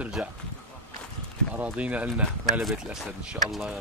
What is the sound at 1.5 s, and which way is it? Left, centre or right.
Speech, right.